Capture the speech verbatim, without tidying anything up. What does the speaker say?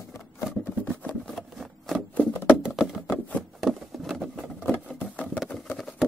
(no speech)